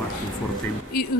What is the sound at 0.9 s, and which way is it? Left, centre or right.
Speech, left.